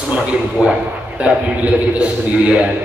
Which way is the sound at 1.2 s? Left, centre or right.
Centre.